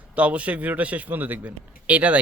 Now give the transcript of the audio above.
তো অবশ্যই ভিডিওটা শেষ পর্যন্ত দেখবেন। এটা।